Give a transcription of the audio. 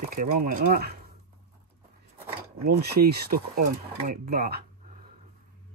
Stick her on like that. Once she's stuck on like that,